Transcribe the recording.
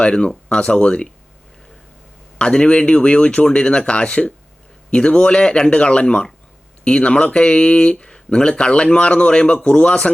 ആയിരുന്നു ആ സഹോദരി. അതിനുവേണ്ടി ഉപയോഗിച്ചുകൊണ്ടിരുന്ന കാശ് ഇതുപോലെ രണ്ട് കള്ളന്മാർ, ഈ നമ്മളൊക്കെ ഈ നിങ്ങൾ കള്ളന്മാർ എന്ന് പറയുമ്പോൾ കുറുവാ.